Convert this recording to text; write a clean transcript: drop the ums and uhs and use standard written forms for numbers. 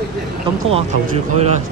咁高額投注區咧。